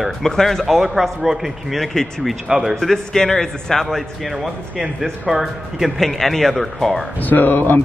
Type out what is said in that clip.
McLarens all across the world can communicate to each other. So this scanner is a satellite scanner. Once it scans this car, he can ping any other car. So I'm